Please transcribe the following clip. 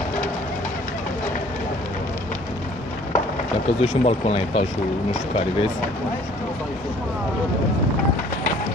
A căzut și un balcon la etajul nu știu care, vezi?